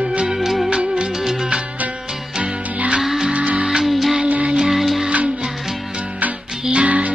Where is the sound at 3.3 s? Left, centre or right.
Right.